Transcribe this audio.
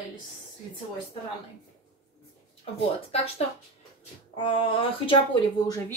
Или с лицевой стороны. Вот, так что хачапури вы уже видели.